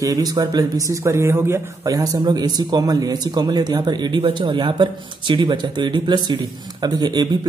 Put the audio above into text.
AB square plus BC square ये हो गया, और यहाँ से हम लोग AC common लिए, AC common लिए तो यहाँ पर AD बचा और यहाँ पर CD बचा, तो AD plus CD। अब देखिए AB।